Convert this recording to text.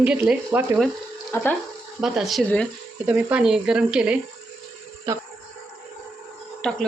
घेतले वाफेवर. आता भातात शिजवूया. इथं मी पाणी गरम केले, टाकलं.